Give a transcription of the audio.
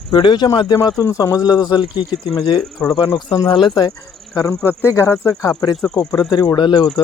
व्हिडिओच्या माध्यमातून समजलंच असेल की किती म्हणजे थोडंफार नुकसान झालंच आहे, कारण प्रत्येक घराचं खापरेचं कोपरं तरी उडालं होतं.